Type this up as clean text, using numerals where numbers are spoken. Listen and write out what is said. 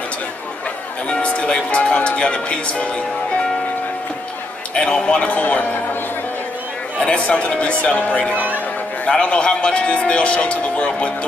That we were still able to come together peacefully and on one accord. And that's something to be celebrated. Now, I don't know how much of this they'll show to the world, but the